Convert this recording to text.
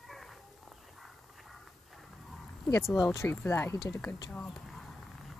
He gets a little treat for that. He did a good job.